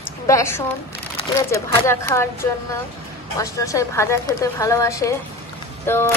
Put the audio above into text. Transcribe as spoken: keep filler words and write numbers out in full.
বেসন, ঠিক আছে, ভাজা খাওয়ার জন্য। মাস্টারমশাই ভাজা খেতে ভালোবাসে, তো।